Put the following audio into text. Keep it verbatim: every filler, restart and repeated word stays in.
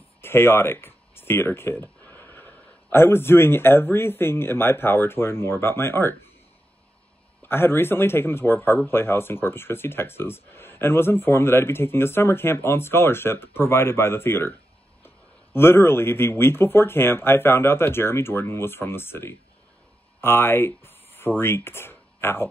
Chaotic theater kid. I was doing everything in my power to learn more about my art. I had recently taken a tour of Harbor Playhouse in Corpus Christi, Texas, and was informed that I'd be taking a summer camp on scholarship provided by the theater. Literally, the week before camp, I found out that Jeremy Jordan was from the city. I freaked out.